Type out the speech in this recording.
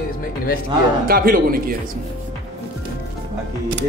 इसमें इन्वेस्ट किया है? काफ़ी लोगों ने किया है इसमें। बाकी।